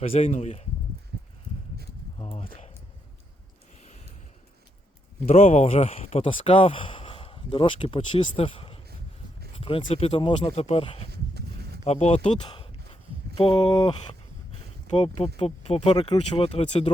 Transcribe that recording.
Хазяйнує. От. Дрова вже потаскав, дорожки почистив. В принципі, то можна тепер або тут поперекручувати оці дрова.